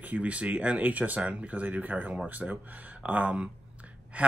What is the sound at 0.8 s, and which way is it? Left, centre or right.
Speech, right.